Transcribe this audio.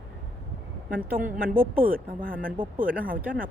มันบ่เปิด เพราะว่ามันบ่เปิด แล้วเฮาจักน่ะ